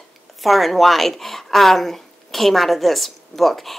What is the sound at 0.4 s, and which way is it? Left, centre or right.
Speech, centre.